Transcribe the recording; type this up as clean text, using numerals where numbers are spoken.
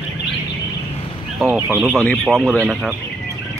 โอ้ฝั่งนู้นฝั่งนี้พร้อมกันเลยนะครับ